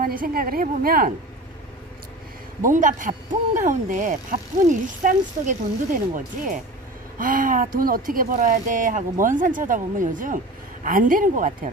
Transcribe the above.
가만히 생각을 해보면 뭔가 바쁜 가운데 바쁜 일상 속에 돈도 되는 거지. 아, 돈 어떻게 벌어야 돼 하고 먼 산 쳐다보면 요즘 안 되는 것 같아요.